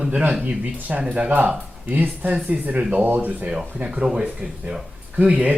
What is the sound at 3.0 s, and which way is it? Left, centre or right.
Speech, right.